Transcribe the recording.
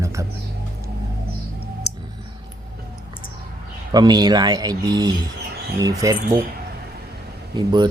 นะครับ ก็มี Line ID มี Facebook มีเบอร์